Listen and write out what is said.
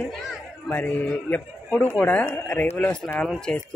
మరి ఎప్పుడు కూడా రేవులో స్నానం చేస్తూ.